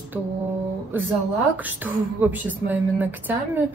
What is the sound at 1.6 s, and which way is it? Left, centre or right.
Speech, centre.